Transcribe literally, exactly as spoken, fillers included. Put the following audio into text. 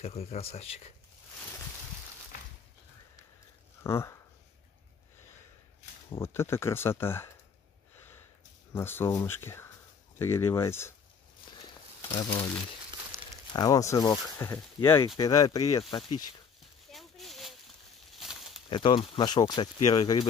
Какой красавчик. О, вот это красота на солнышке переливается. Обалдеть. А вон сынок. Ярик, передай привет подписчикам. Всем привет. Это он нашел, кстати, первые грибы.